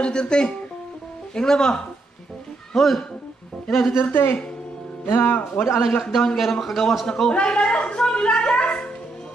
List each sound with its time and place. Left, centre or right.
0.0 s a man's voice: left; by 3.0 s centre
3.9 s a woman's voice: left
5.0 s speech: left
6.1 s a man's voice: centre; by 8.8 s left